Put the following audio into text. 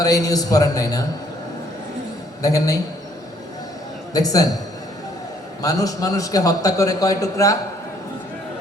এই নিউজ পড়েন নাই না? দেখেন নাই? দেখছেন? মানুষ মানুষকে হত্যা করে কয় টুকরা?